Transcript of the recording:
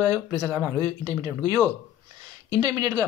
Pressure हाम्रो यो intermediate भनेको यो इन्टरमिडिएटको।